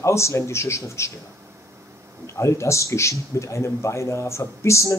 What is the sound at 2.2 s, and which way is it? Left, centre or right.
A man's voice, left.